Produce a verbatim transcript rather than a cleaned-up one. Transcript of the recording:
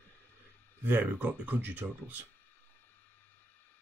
There we've got the country totals.